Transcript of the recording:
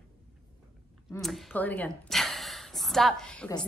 Pull it again. Stop. Okay.